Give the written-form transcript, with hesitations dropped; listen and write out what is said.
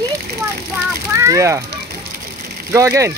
This one, Papa. Yeah. Go again.